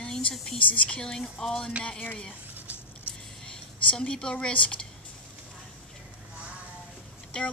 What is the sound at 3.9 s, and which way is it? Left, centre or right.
Speech, left.